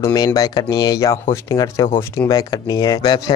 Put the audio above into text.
Domain bye करनी है या होस्टिंगर से होस्टिंग बाय करनी है, वेबसाइट।